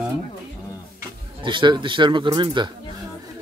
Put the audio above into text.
Dişlerimi kırmayayım da.